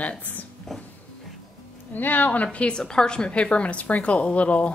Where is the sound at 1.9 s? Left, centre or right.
Left.